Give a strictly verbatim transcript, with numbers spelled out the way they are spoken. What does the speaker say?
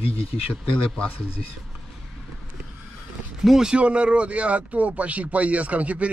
Видите, еще телепасы здесь. Ну все, народ, я готов почти к поездкам. Теперь.